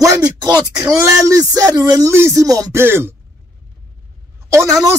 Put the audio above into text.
When the court clearly said release him on bail. Una no.